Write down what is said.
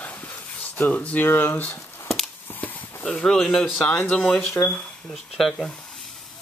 Still at zeros. There's really no signs of moisture. I'm just checking.